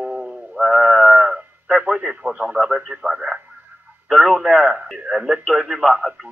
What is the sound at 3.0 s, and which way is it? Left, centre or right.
Speech, centre.